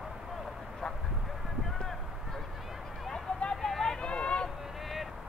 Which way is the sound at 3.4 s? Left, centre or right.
Centre.